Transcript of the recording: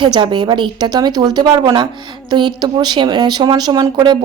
যাবে। এবার ইটটা তো আমি তুলতে পারবো না, তো ইট তো পুরো সমান সমান করে।